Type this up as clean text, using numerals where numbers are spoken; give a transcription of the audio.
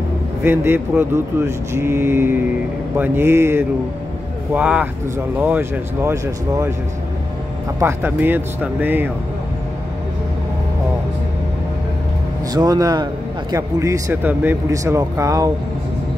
Vender produtos de banheiro, quartos, ó, lojas, lojas, lojas, apartamentos também, ó. Ó. Zona, aqui a polícia também, polícia local.